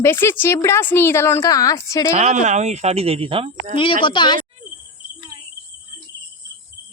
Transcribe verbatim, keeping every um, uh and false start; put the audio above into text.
বেশি চিবড়াস নি, তাহলে ওনকার আঁশ ছেড়ে গেল। থাম না, আমি শাড়ি দিয়ে থাম। এই যে কত আঁশ।